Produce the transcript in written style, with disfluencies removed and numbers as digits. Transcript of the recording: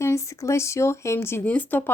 Sıkılaşıyor hem cildiniz toparlanıyor.